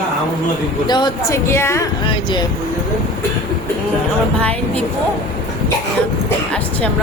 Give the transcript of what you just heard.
এটা হচ্ছে গিয়া ওই যে আমার ভাই দীপু আসছে আমরা।